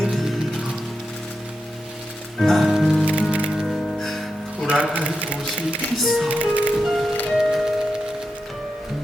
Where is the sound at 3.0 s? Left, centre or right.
Right.